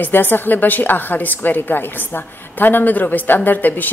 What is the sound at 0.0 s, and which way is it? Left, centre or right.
A woman's voice, left.